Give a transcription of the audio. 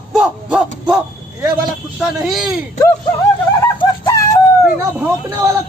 भो भो भो ये वाला कुत्ता नहीं, तो कौन वाला कुत्ता? बिना भौंकने वाला।